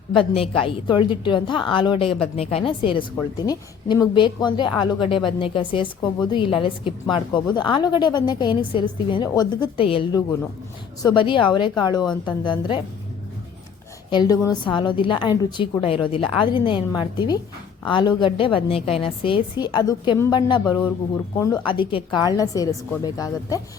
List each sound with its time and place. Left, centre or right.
0.1 s a woman's voice: left
14.1 s a woman's voice: centre